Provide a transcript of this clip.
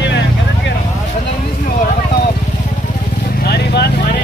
सारी बात।